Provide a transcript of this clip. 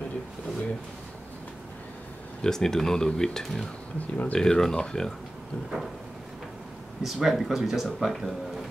Just need to know the weight. Yeah. It run off, yeah. It's wet because we just applied the.